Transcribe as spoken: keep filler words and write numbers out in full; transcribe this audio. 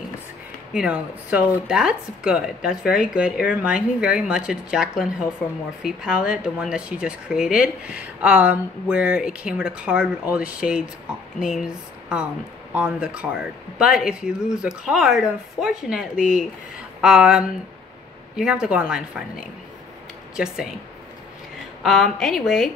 You know, so that's good. That's very good. It reminds me very much of the Jaclyn Hill for Morphe palette, the one that she just created, um, where it came with a card with all the shades names um, on the card. But if you lose the card, unfortunately, um, you're gonna have to go online to find the name. Just saying. Um, anyway.